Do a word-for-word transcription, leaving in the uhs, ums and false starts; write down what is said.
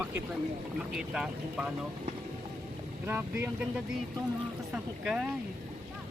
Makita, makita kung paano. Grabe, ang ganda dito, mga kasangkay.